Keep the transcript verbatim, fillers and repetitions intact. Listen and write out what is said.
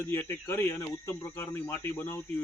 Attack કરી અને ઉત્તમ પ્રકારની માટી બનાવતી.